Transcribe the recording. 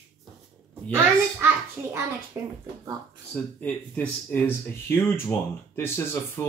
Yes. And it's actually an extremely big box. So this is a huge one. This is a full.